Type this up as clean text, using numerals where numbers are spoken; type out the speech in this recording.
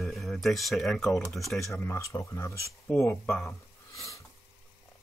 DCC encoder, dus deze gaat normaal gesproken naar de spoorbaan.